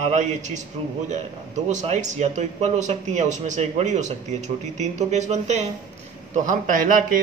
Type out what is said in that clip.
ये चीज़ प्रूव हो जाएगा। दो साइड्स या तो इक्वल हो सकती हैं या उसमें से एक बड़ी हो सकती है, छोटी, तीन तो केस बनते हैं। तो हम पहला केस।